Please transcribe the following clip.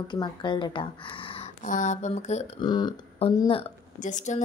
നോക്കി മക്കളുടെ കേട്ടോ. അപ്പം നമുക്ക് ഒന്ന് ജസ്റ്റ് ഒന്ന്.